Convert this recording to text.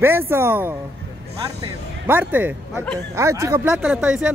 Beso. Martes. Martes. Ay, Chico Plata le está diciendo.